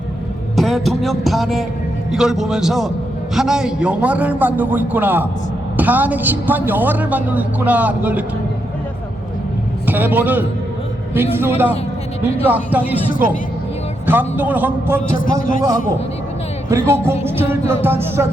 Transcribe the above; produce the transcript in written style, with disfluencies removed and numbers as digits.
대통령 탄핵 이걸 보면서 하나의 영화를 만들고 있구나, 탄핵 심판 영화를 만들고 있구나 하는 걸 느낍니다. 대본을 민주당, 민주악당이 쓰고 감독을 헌법재판소가 하고 그리고 공수처를 비롯한 수사.